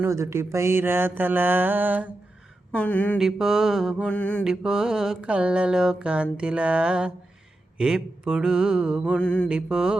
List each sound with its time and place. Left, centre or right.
0.1 s mantra: right
2.7 s a sound: left
3.2 s speech: centre
4.1 s mantra: left
4.4 s speech: centre
5.3 s speech: right
9.1 s mantra: left
9.5 s speech: centre